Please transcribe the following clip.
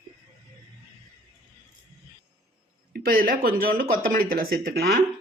இப்போ இதில் கொஞ்சோண்டு கொத்தமல்லி தழை சேர்த்துக்கலாம்.